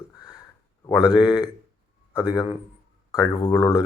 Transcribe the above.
വളരെ അധികം കഴിവുകളുള്ളൊരു.